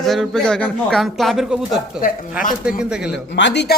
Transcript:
হাজারের উপরে যাবে, কারণ ক্লাবের কবুতর তো হাটের থেকে কিনতে গেলেও। মাদিটা।